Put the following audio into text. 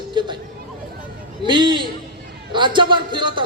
शक्यता आहे. मी राज्यभर फिरत.